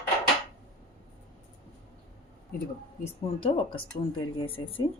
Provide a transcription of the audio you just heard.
ఇదిగో ఈ స్పూన్తో ఒక స్పూన్ పెరుగేసేసి.